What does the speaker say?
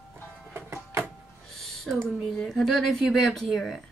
So good music. I don't know if you'll be able to hear it.